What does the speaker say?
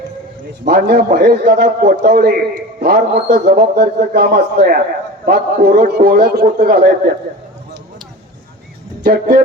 मान्य महेश दादा कोटावळे, फार मोठं जबाबदारीचं काम असतं या. पाक पोरं डोळ्यात बोट घालायच्या. चट्टे.